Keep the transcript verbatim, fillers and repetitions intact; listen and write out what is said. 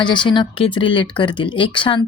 माझ्याशी नक्कीच रिलेट करतील. एक शांत.